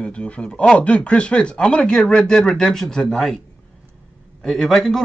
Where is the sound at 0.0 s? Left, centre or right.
Centre.